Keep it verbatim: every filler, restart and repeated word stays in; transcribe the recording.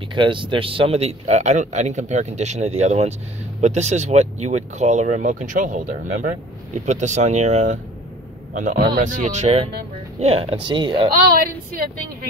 Because there's some of the, uh, I don't, I didn't compare condition to the other ones, but this is what you would call a remote control holder. Remember? You put this on your, uh, on the armrest of your Oh, no, I don't chair. remember. Yeah, and see. Uh, Oh, I didn't see that thing hanging.